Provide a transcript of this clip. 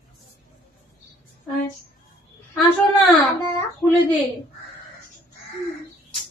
আসো না, খুলে দে।